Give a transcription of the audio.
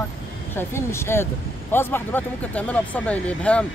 شايفين مش قادر، فأصبح دلوقتي ممكن تعملها بصابع الإبهام.